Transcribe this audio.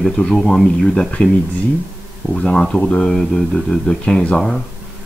Toujours en milieu d'après-midi, aux alentours de 15 heures.